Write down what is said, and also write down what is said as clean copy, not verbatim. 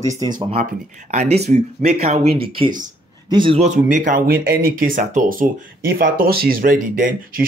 These things from happening. And this will make her win the case. This is what will make her win any case at all. So if at all she's ready, then she